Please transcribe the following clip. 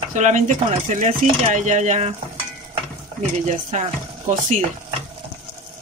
Solamente con hacerle así ya ella ya, mire, ya está cocida.